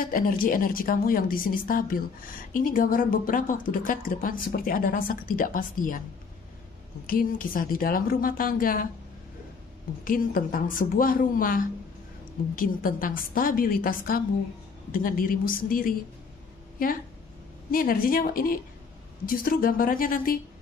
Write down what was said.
Energi-energi kamu yang di sini stabil. Ini gambaran beberapa waktu dekat ke depan seperti ada rasa ketidakpastian. Mungkin kisah di dalam rumah tangga, mungkin tentang sebuah rumah, mungkin tentang stabilitas kamu dengan dirimu sendiri. Ya, ini energinya, ini justru gambarannya nanti.